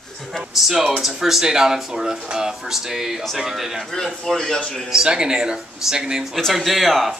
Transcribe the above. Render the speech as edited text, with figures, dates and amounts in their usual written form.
So it's our first day down in Florida. First day of Second day down. We were in Florida yesterday. Second day in Florida. It's our day off.